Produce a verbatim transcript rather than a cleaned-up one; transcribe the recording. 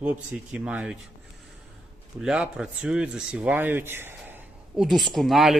Хлопці, які мають поля, працюють, засівають, удосконалюють.